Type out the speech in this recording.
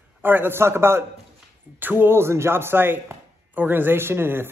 All right, let's talk about tools and job site organization and